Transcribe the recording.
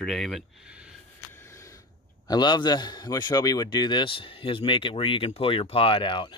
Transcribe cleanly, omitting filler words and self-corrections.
But I love I wish Hobie would do this, is make it where you can pull your pod out.